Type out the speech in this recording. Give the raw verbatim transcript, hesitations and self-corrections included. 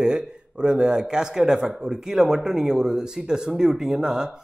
ஒரு அந்த cascade effect, ஒரு கீழே மட்டும் நீங்கள் ஒரு சீட்டை சுண்டி விட்டீங்கன்னா.